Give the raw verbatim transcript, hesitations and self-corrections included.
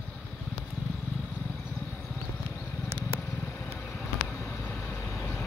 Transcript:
(no speech)